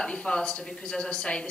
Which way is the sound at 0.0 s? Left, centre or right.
Centre.